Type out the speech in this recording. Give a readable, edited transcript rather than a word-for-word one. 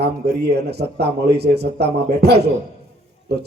કામ કરીએ અને સત્તા મળી છે, સત્તામાં બેઠા છો તો.